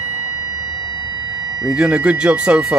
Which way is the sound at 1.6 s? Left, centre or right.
Centre.